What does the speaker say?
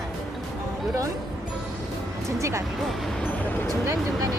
이런 전지가 아니고 이렇게 중간중간에.